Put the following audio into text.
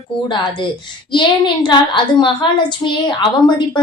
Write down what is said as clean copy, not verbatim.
கூடாது. ஏனென்றால் அது மகாலட்சுமியை அவமதிப்பது.